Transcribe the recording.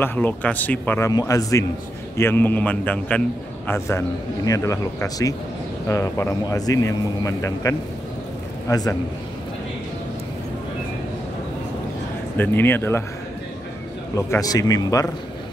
Lokasi para muazin yang mengumandangkan azan. Ini adalah lokasi para muazin yang mengumandangkan azan. Dan ini adalah lokasi mimbar.